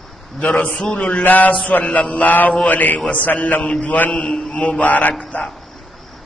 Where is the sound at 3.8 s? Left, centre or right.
Left.